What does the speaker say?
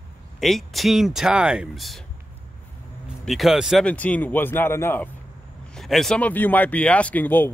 18 times because 17 was not enough. And some of you might be asking, well,